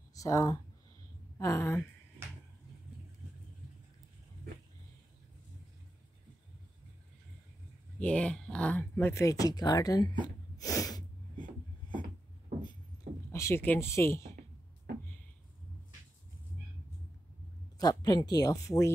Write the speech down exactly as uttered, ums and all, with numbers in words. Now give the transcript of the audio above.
So, uh, yeah, uh, my veggie garden, as you can see, got plenty of weeds.